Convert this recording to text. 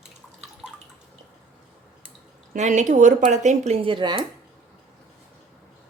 நான் இன்றைக்கி ஒரு பழத்தையும் புளிஞ்சிடுறேன்.